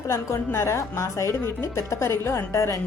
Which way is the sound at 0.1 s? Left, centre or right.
Left.